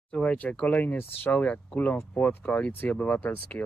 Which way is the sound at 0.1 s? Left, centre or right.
Left.